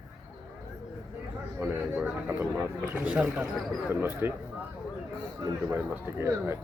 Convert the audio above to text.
অনেক বড় একটি কাতল মাছ। দর্শকবৃন্দ, দেখতে পাচ্ছেন মাছটি, মিন্টু ভাই মাছটিকে।